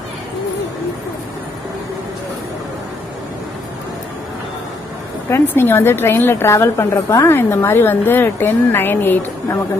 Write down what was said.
Friends, நீங்கள் வந்து ட்ரெயினில் ட்ராவல் பண்ணுறப்ப இந்த மாதிரி வந்து 10 9 8 நமக்கு.